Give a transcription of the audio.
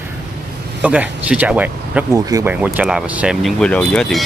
Ok, xin chào bạn, rất vui khi các bạn quay trở lại và xem những video giới thiệu.